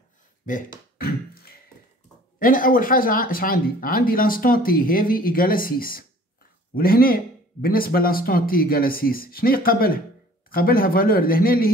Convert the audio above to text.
باهي، أنا أول حاجة ايش عندي؟ عندي l'instant t هذه égale 6، ولهنا بالنسبة l'instant t égale 6 شنو يقابلها؟ قابلها valeur لهنا اللي.